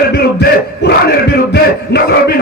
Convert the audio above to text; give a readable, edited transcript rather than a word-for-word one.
বিরুদ্ধে, কোরআনের বিরুদ্ধে, নজর বিন।